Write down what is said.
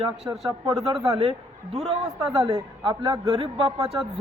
अक्षरशः पडझड झाले, दुरवस्था झाले. आपल्या गरीब बापाच्या.